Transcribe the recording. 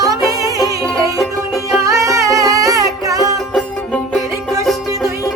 আমি এই দুনিয়ায় একা, মিমের কষ্টে দুই।